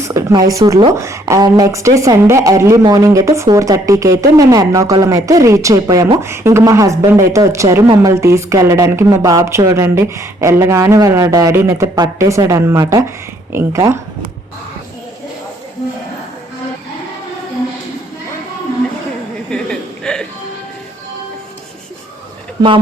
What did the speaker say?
మైసూర్లో. Next day Sunday early morning అయితే 4:30కి అయితే మేము ఎర్నాకుళం అయితే రీచ్ అయిపోయాము. ఇంకా మా హస్బెండ్ అయితే వచ్చారు మమ్మల్ని తీసుకెళ్ళడానికి. మా బాబు చూడండి, వెళ్ళగానే వాళ్ళ డాడీని అయితే పట్టేశాడు అనమాట. ఇంకా మా